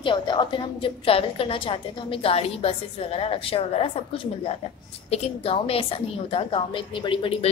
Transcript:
क्या होता है, और फिर हम जब ट्रैवल करना चाहते हैं तो हमें गाड़ी, बसेस वगैरह, रिक्शा वगैरह सब कुछ मिल जाता है। लेकिन गाँव में ऐसा नहीं होता। गाँव में इतनी बड़ी बड़ी।